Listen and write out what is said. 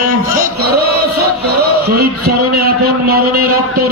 শহীদ স্মরণে আপন মরণে রক্ত।